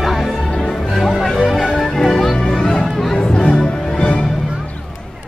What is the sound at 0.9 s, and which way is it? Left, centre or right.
Music, centre.